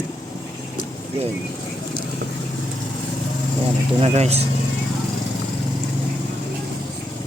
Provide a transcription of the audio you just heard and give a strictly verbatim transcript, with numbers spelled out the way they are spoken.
Yun. Ayan, ito na guys.